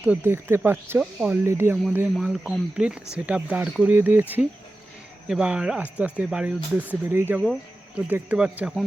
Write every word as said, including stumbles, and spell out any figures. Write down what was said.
তো দেখতে পাচ্ছ, অলরেডি আমাদের মাল complete, set up দাঁড় করিয়ে দিয়েছি। এবার আস্তে আস্তে বাড়ির উদ্দেশ্যে বেরিয়ে যাব। তো দেখতে পাচ্ছ এখন।